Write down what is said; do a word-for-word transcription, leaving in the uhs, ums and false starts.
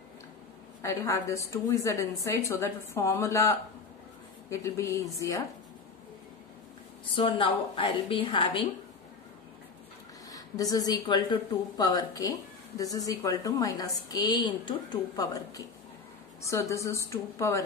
I'll have this two z inside so that formula it will be easier. So now I'll be having this is equal to two power k, this is equal to minus k into two power k. So this is two power.